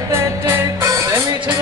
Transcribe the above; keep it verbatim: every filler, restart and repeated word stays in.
That day, send me to the